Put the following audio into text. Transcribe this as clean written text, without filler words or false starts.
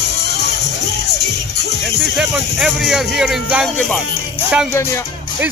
And this happens every year here in Zanzibar, Tanzania.